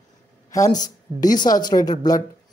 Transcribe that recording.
Hence, desaturated blood